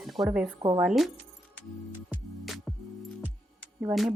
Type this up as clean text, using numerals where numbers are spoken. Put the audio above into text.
కూడా వేసుకోవాలి. ఇవన్నీ.